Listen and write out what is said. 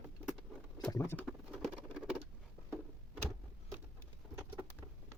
Так, знімається.